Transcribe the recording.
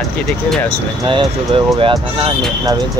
की दिखे हुए उसमें। नहीं, सुबह वो गया था ना नवीन।